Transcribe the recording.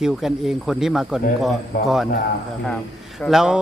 คิวกันเองคนที่มาก่อนก่อนก่อนเนี่ยครับ ครับ แล้ว